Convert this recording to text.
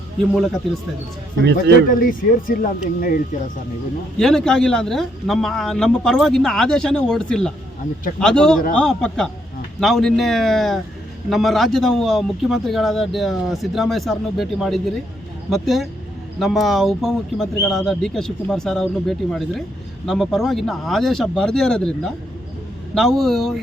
ಈ ಮೂಲಕ ತಿಳಿಸ್ತಾ ಇದ್ದೀನಿ ಸರ್. ಬಜೆಟ್ ಅಲ್ಲಿ ಸೇರಿಸಿಲ್ಲ ಅಂತ ಹೆಂಗೆ ಹೇಳ್ತೀರಾ ಸರ್ ನೀವು? ಏನಕ್ಕಾಗಿಲ್ಲ ಅಂದರೆ ನಮ್ಮ ಪರವಾಗಿ ಇನ್ನೂ ಆದೇಶನೇ ಹೊರಡಿಸಿಲ್ಲ. ಚೆಕ್ ಅದು ಪಕ್ಕ. ನಾವು ನಿನ್ನೆ ನಮ್ಮ ರಾಜ್ಯದ ಮುಖ್ಯಮಂತ್ರಿಗಳಾದ ಸಿದ್ದರಾಮಯ್ಯ ಸರ್ನು ಭೇಟಿ ಮಾಡಿದ್ದೀರಿ, ಮತ್ತು ನಮ್ಮ ಉಪಮುಖ್ಯಮಂತ್ರಿಗಳಾದ DK Shivakumar sir ಅವ್ರನ್ನೂ ಭೇಟಿ ಮಾಡಿದ್ರಿ. ನಮ್ಮ ಪರವಾಗಿ ಇನ್ನೂ ಆದೇಶ ಬರದೇ ಇರೋದ್ರಿಂದ ನಾವು.